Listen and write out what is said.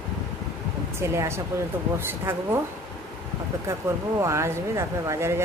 ছেলে আসা পর্যন্ত বসে থাকবো, অপেক্ষা করবো, ও আসবে, তারপরে বাজারে।